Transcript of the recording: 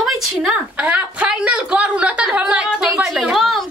छी ना। अहाँ फाइनल करू न त हम छोड़बै नहीं। हम।